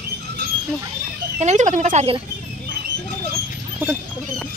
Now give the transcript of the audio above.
त्यांना विचारू का तुम्ही कसं आत गेला? कुठून?